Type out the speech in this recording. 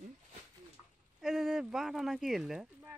এই বাটা না কি এলে?